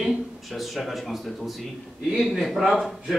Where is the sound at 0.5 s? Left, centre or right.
Centre.